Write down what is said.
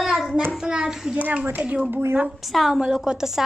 Megtaláltuk, ugye nem volt egy jó bújó. Számolok ott a.